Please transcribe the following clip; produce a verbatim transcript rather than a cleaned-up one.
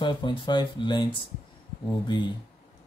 five point five length will be.